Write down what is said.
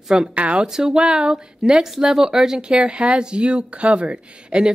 From ow to wow, Next Level Urgent Care has you covered. And if